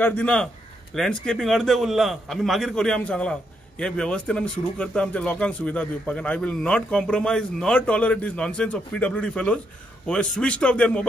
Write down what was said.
दिना, लँडस्केपिंग अर्दे उरलां, आमी मागीर करुया आमी सांगलां. हे वेवस्थेन आमी सुरू करता आमच्या लोकांक सुविधा दिवपाक. And I will not compromise nor tolerate this nonsense of PWD fellows who have switched off their mobile.